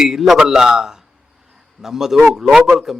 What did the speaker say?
ಇಲ್ಲವಲ್ಲ, ನಮ್ಮದು ಗ್ಲೋಬಲ್.